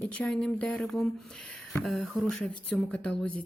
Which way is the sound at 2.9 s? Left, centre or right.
Centre.